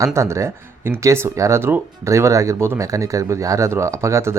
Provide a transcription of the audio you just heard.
ಅಂತಂದರೆ in case ಯಾರಾದರೂ driver ಆಗಿರ್ಬೋದು, ಮೆಕ್ಯಾನಿಕ್ ಆಗಿರ್ಬೋದು, ಯಾರಾದರೂ ಅಪಘಾತದಲ್ಲಿ.